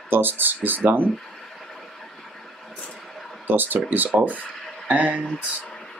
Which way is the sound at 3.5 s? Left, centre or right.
Right.